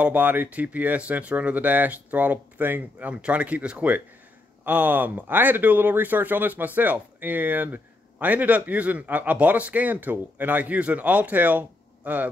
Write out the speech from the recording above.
Body, TPS sensor under the dash, throttle thing. I'm trying to keep this quick. I had to do a little research on this myself, and I ended up using, I bought a scan tool, and I used an Autel.